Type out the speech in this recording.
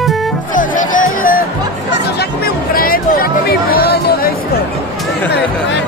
Eu já comi um creme, já comi bolo.